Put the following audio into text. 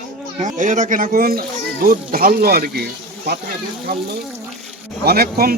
হ্যাঁ, এই দেখেন এখন দুধ ঢাললো আর কি, পাত্রে দুধ ঢাললো। অনেকক্ষণ।